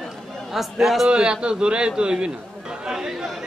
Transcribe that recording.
আস্তে আস্তে, এত জোরে তো হইবি না।